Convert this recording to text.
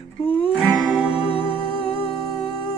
Ooh.